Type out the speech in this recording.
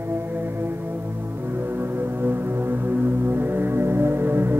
(no speech)